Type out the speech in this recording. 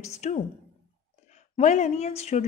Too. While onions should